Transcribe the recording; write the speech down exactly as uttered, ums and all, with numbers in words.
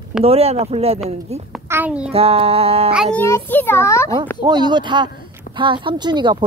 노래 하나 불러야 되는데. 아니야. 아니야, 싫어. 어? 어, 이거 다, 다 삼촌이가.